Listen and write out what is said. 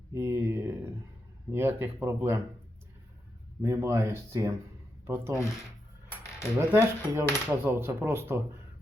І ніяких проблем немає з цим. Потім ВДшку, я вже казав, це просто.